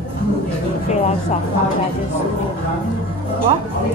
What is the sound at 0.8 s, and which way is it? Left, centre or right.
Speech, left.